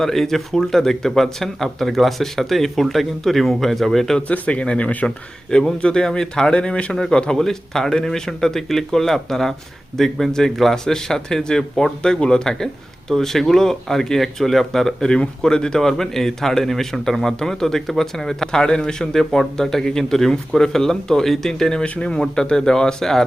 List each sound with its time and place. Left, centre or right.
0.0 s speech: centre
4.3 s speech: left
5.0 s a man's voice: centre
21.8 s a man's voice: left